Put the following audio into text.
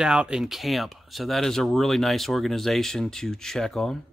Out in Camp. So that is a really nice organization to check on.